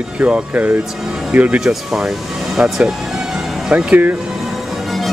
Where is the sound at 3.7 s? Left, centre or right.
Right.